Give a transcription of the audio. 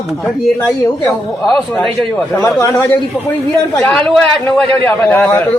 ભૂલથી એટલે આવી એવું કેવું? આવો, શું લઈ જજો, વાંધો તમારે તો 8 વાગ્યા સુધી પકોડી વિરાન પાછી. ચાલુ હોય 8-9 વાગ્યા સુધી આપણે. તો.